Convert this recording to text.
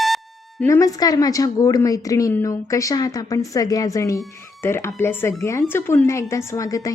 नमस्कार माझ्या गोड मैत्रिणींनो, कशा आहात आपण सगळ्याजणी? तर आपल्या सगळ्यांचं पुन्हा एकदा स्वागत आहे.